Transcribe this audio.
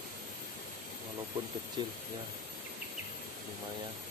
Walaupun kecil ya, lumayan.